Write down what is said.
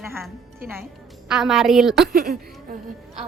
อาหารที่ไหน อามาริล